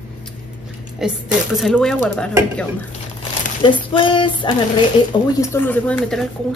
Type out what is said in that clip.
Pues ahí lo voy a guardar a ver qué onda. Después agarré, uy, esto lo debo de meter al congelador.